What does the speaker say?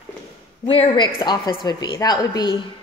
where Rick's office would be. That would be